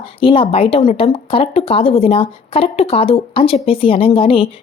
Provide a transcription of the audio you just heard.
ఇలా బయట ఉండటం కరెక్ట్ కాదు వదినా, కరెక్ట్ కాదు అని చెప్పేసి అనగానే.